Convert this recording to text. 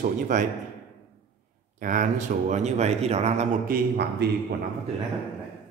Số như vậy, chẳng hạn số như vậy thì rõ ràng là một kỳ hoán vị của 5 phần tử này thôi. Đấy.